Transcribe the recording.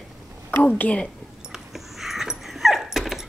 Go get it.